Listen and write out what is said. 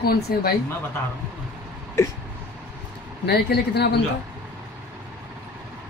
कौन से भाई? मैं बता रहा हूँ। नए के लिए कितना बनता है?